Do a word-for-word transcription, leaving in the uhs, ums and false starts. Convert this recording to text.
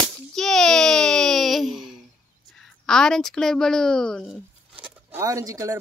A orange colour balloon. Orange colour.